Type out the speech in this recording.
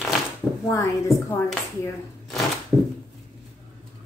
Why this card is here.